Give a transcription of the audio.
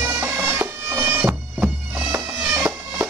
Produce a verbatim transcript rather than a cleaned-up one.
(no speech)